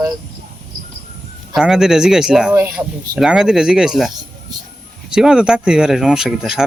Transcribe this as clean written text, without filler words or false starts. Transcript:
রাঙা দিয়ে জিগাইছিলা, রাঙা দিয়ে জিগাইছিলা। সীমা তো থাকতেই পারে, সমস্যা কি?